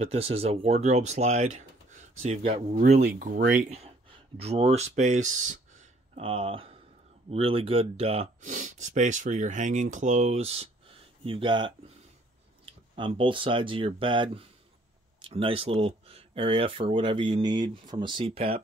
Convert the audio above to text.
But this is a wardrobe slide. So you've got really great drawer space, really good space for your hanging clothes. You've got on both sides of your bed, nice little area for whatever you need from a CPAP.